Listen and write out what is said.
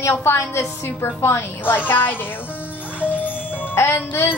You'll find this super funny, like I do. And this